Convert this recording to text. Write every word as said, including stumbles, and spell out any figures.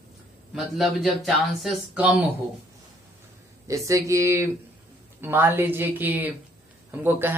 मतलब जब चांसेस कम हो, जैसे कि मान लीजिए कि हमको कहें।